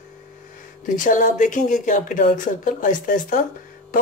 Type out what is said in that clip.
तो इंशाल्लाह आप देखेंगे कि आपके डार्क सर्कल आहिस्ता आहिस्ता।